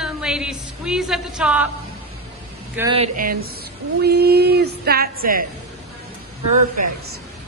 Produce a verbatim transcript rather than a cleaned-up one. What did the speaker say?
Ladies, squeeze at the top. Good, and squeeze. That's it. Perfect.